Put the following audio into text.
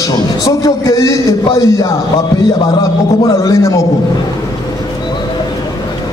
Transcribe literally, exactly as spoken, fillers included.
Chose. Soki okei epai ya bapays ya baarabe, okomona lolenge moko.